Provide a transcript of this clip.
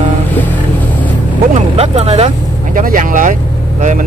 4-5 cục đất lên đây đó, bạn cho nó dằn lại rồi mình.